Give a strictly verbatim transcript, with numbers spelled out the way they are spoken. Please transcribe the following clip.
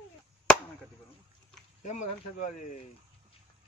କାଟି ପାରୁନ। ଏ ମଝାରେ ଛେଦୁଆ।